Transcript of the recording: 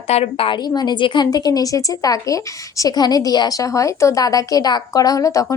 তার বাড়ি, মানে যেখান থেকে এসেছে তাকে সেখানে দিয়ে আসা হয়। তো দাদাকে ডাক করা হলো তখন।